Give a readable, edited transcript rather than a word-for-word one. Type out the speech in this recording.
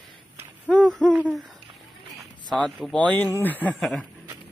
1 poin.